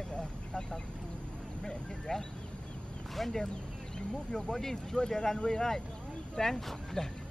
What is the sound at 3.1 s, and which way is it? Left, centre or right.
Speech, centre.